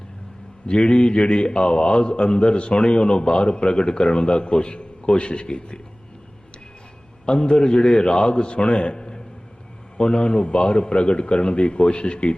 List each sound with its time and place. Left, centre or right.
0.7 s a man's voice: left
7.3 s a man's voice: left